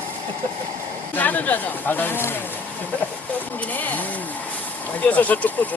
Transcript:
나도 줘줘. 달달. 뛰어서 저쪽도 줘.